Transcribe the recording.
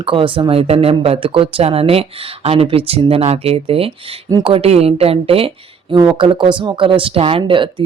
కోసం అయితే నేను బతికొచ్చానని అనిపించింది నాకైతే. ఇంకోటి ఏంటంటే ఒకరి కోసం ఒకరు స్టాండ్.